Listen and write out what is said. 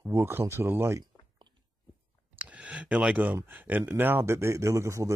will come to the light. And like, and now that they're looking for